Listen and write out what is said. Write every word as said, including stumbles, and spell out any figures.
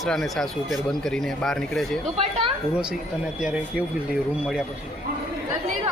સસરા અને સાસુ અત્યારે બંધ કરીને બહાર નીકળે છે. ઉર્વશી, તને અત્યારે કેવું ફીલ થયું રૂમ મળ્યા પછી?